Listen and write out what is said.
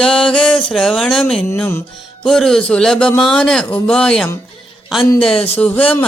சிரவணம் என்னும் ஒரு சுலபமான உபாயம் அந்த சுக.